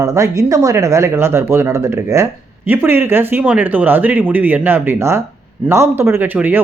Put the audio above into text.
தான் இந்த மாதிரியான வேலைகள்லாம் தற்போது நடந்துட்டு இருக்கு. இப்படி இருக்க சீமான் எடுத்த ஒரு அதிரடி முடிவு என்ன அப்படின்னா, நாம் தமிழர் கட்சியுடைய